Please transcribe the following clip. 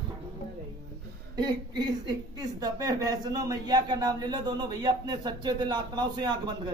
21 21 दफे वैष्णो मैया का नाम ले लो। दोनों भैया अपने सच्चे दिल आत्माओं से आंख बंद कर।